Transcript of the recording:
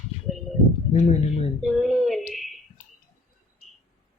10,000 10,000 10,000